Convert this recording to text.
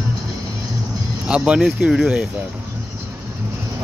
अब बनी इसकी वीडियो है सर।